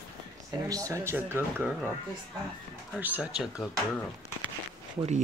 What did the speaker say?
And you're such a good girl. You're such a good girl. What do you